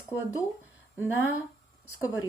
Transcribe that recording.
Кладу на сковорідку.